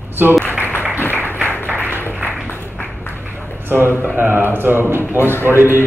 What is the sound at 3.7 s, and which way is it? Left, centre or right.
A man's voice, right.